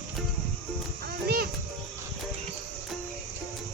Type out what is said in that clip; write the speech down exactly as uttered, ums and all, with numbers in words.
Mummy.